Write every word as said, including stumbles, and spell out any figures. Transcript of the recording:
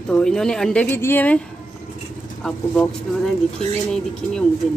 तो इन्होंने अंडे भी दिए हुए, आपको बॉक्स में पता नहीं दिखेंगे नहीं दिखेंगे मुझे।